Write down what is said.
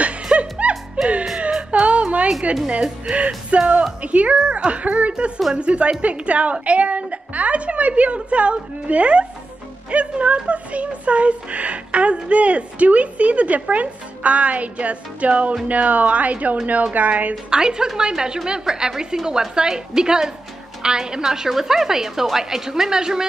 Oh my goodness. So here are the swimsuits I picked out, and as you might be able to tell, this is not the same size as this. Do we see the difference? I just don't know. I don't know, guys. I took my measurement for every single website because I am not sure what size I am. So I took my measurement.